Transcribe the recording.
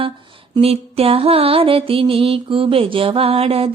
నిత్యహారతి నీకు బెజవాడ.